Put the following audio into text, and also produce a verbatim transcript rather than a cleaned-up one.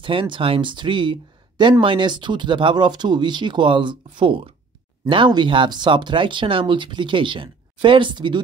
ten times three, then minus two to the power of two, which equals four. Now we have subtraction and multiplication. First we do